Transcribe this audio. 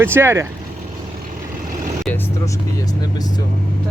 Вечеря. Є, трошки є, не без цього.